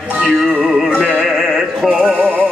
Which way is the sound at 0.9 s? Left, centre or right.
Left.